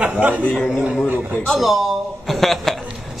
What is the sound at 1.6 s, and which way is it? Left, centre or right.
Speech, centre.